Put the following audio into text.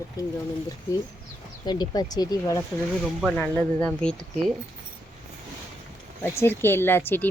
இங்கே ஒன்று வந்திருக்கு. கண்டிப்பாக செடி வளர்க்குறது ரொம்ப நல்லது தான் வீட்டுக்கு. வச்சிருக்க எல்லா செடியும்.